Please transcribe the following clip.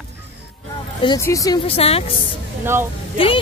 Is it too soon for snacks? No. Didn't you